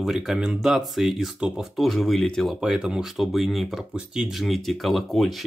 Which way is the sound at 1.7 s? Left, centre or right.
Centre.